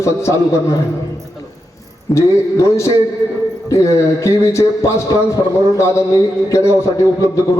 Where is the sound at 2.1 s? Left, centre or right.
Left.